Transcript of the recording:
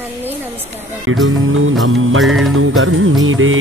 നന്ദി, നമസ്കാരം. ഇടുന്നു നമ്മൾ നുകർന്നിടേ.